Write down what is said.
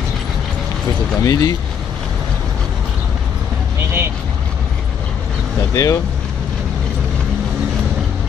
Después está Mili. Mili. Tateo.